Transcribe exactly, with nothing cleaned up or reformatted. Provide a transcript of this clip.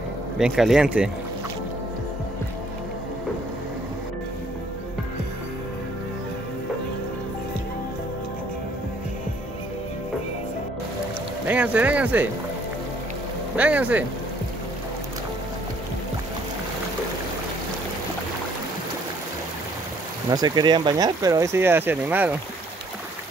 Bien caliente. Vénganse, vénganse. Vénganse. No se querían bañar, pero hoy sí ya se animaron.